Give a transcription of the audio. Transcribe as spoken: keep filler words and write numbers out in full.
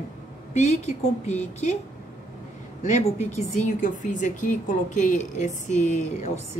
Pique com pique. Lembra o piquezinho que eu fiz aqui? Coloquei esse auxiliar.